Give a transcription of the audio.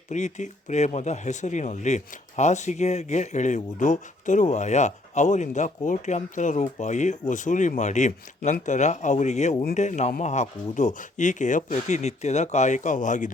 ಪ್ರೀತಿ ಪ್ರೇಮದ ಹೆಸರಿನಲ್ಲಿ ಹಾಸಿಗೆಗೆ ಎಳೆಯುವುದು, ತರುವಾಯ ಅವರಿಂದ ಕೋಟ್ಯಾಂತರ ರೂಪಾಯಿ ವಸೂಲಿ ಮಾಡಿ ನಂತರ ಅವರಿಗೆ ಉಂಡೆ ನಾಮ ಹಾಕುವುದು ಈಕೆಯ ಪ್ರತಿನಿತ್ಯದ ಕಾಯಕವಾಗಿದೆ.